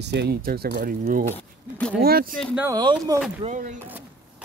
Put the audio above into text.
Saying he talks about the rule. What? I said no homo, bro. Relax.